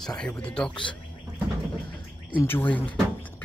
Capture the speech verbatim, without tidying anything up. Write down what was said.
Sat here with the dogs, enjoying the